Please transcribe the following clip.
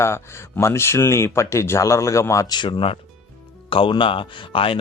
మనుషుల్ని పట్టే జాలర్లుగా మార్చి ఉన్నాడు. కావున ఆయన.